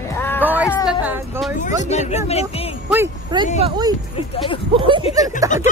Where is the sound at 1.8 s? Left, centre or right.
Left.